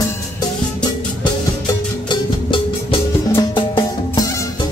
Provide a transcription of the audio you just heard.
(no speech)